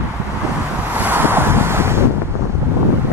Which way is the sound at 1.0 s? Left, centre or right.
Right.